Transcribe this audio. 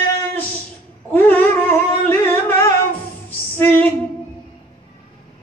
يشكر لنفسه.